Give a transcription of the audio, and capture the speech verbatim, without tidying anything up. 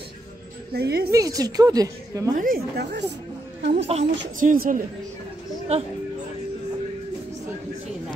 나 예. 미기 질 교대. 말이 나가서. 아무 아무 지은 살래. 아.